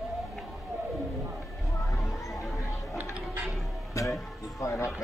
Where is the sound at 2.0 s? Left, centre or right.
Left.